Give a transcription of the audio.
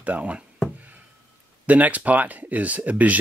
That one. The next pot is a